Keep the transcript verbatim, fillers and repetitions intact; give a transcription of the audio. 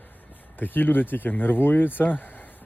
Такі люди тільки нервуються.